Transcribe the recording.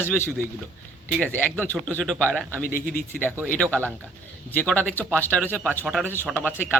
আসবে শুধু এগুলো, ঠিক আছে? একদম ছোট্ট ছোট পায়রা আমি দেখিয়ে দিচ্ছি। দেখো এটাও কালাঙ্কা, যে কটা দেখছো 5টা রয়েছে, 6টা রয়েছে, 6টা বাচ্চাই।